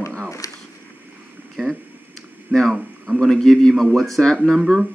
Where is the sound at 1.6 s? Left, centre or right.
Centre.